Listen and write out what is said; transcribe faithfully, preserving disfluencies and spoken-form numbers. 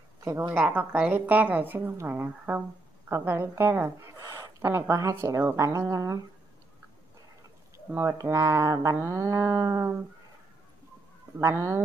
Thì cũng đã có clip test rồi chứ không phải là không có clip test rồi. Con này có hai chế độ bắn anh em nhé. Một là bắn bắn.